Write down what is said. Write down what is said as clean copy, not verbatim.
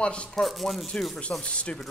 Watched part 1 and 2 for some stupid